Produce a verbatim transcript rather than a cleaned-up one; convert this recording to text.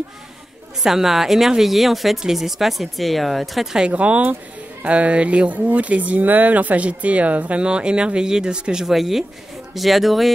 Ça m'a émerveillée en fait, les espaces étaient euh, très très grands, euh, les routes, les immeubles, enfin j'étais euh, vraiment émerveillée de ce que je voyais. J'ai adoré.